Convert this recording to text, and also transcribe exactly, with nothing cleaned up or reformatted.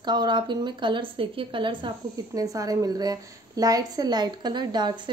का। और आप इनमें कलर्स देखिए, कलर्स आपको कितने सारे मिल रहे हैं, लाइट से light colour, dark से।